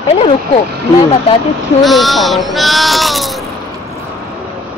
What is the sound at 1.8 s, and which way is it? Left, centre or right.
Speech, centre.